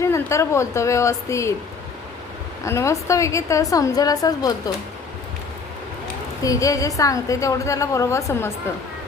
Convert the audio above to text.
नंतर बोलतो व्यवस्थित आणि मस्तपैकी तर समजेल असंच बोलतो. ती जे जे सांगते तेवढं त्याला बरोबर समजतं.